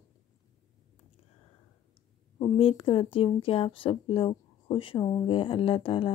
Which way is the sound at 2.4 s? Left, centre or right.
Left.